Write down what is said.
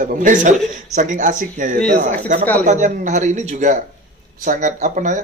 Bang Faisal, saking asiknya ya. Iya, asik Karena sekali. Pertanyaan hari ini juga sangat apa namanya?